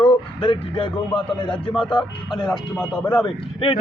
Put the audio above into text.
દરેક જગ્યાએ ગૌ માતાને રાજ્ય માતા અને રાષ્ટ્રમાતા બનાવે એ.